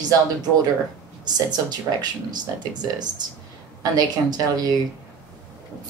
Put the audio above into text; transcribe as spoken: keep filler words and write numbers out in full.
These are the broader sets of directions that exist. And they can tell you.